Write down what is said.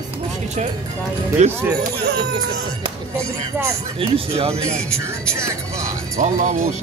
Boş geçer. Geçti. Tebrikler. El üstü ya benim. Vallahi bol.